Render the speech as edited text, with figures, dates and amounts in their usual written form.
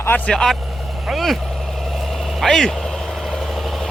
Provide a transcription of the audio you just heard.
อัดเสียอัดเออ ไป